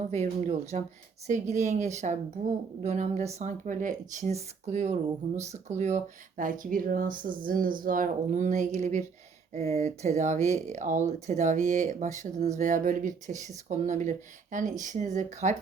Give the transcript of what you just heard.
Ve yorumluyor olacağım. Sevgili yengeçler, bu dönemde sanki böyle içiniz sıkılıyor, ruhunuz sıkılıyor. Belki bir rahatsızlığınız var, onunla ilgili bir tedaviye başladınız veya böyle bir teşhis konulabilir. Yani işinize kalp